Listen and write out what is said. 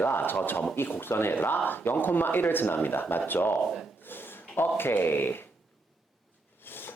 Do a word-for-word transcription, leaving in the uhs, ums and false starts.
저 점, 이 곡선에 얘들아 영 콤마 일을 지납니다. 맞죠? 오케이.